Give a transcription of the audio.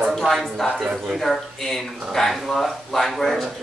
Sometimes that is either in Bangla language.